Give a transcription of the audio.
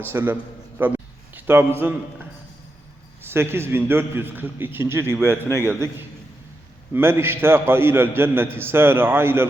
Sellem. Kitabımızın 8442. Rivayetine geldik. Men iştâka ilel cenneti sâra'a ilel.